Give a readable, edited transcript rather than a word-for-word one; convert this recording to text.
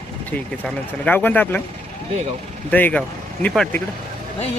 ठीक आहे, चालेल चालेल. गाव कोणतं आपलं? दहीगाव. दहीगाव, निफाड तिकडं. नाही.